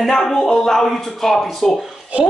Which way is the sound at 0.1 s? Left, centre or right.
Centre.